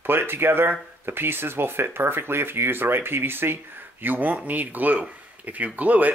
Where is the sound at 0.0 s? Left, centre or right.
Right.